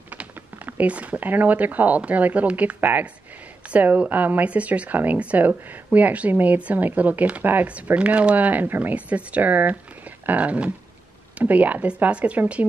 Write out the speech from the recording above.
Basically, I don't know what they're called. They're like little gift bags. So my sister's coming, so we actually made some like little gift bags for Noah and for my sister. But yeah, this basket's from T.